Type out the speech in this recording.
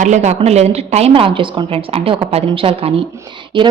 అట్లే కాకుండా లేదంటే టైమర్ ఆన్ చేసుకోండి ఫ్రెండ్స్. అంటే ఒక 10 నిమిషాలు కానీ 20